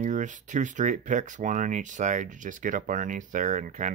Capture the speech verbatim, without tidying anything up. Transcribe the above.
Use two straight picks, one on each side. You just get up underneath there and kind